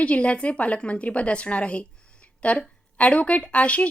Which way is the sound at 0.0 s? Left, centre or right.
Left.